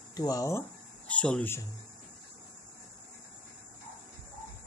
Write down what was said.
to our solution.